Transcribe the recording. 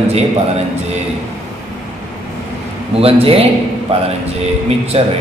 15, மூவஞ்சு 15, மிச்சம்.